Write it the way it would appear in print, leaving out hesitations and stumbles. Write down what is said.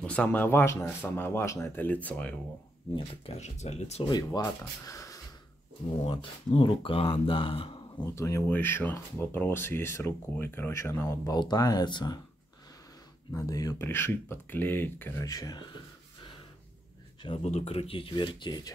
Но самое важное это лицо его. Мне так кажется, лицо и вата. Вот. Ну, рука, да. Вот у него еще вопрос есть с рукой. Короче, она вот болтается. Надо ее пришить, подклеить, короче. Сейчас буду крутить, вертеть.